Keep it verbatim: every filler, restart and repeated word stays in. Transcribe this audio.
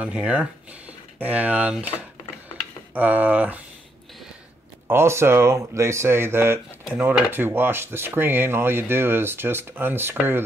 On here. And uh, also they say that in order to wash the screen, all you do is just unscrew.